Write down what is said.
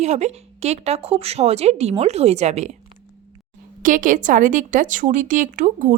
হবে, কেকটা খুব সহজে ডিমোল্ড হয়ে যাবে। কেকের চারিদিকটা ছুরি দিয়ে একটু ঘুরিয়ে।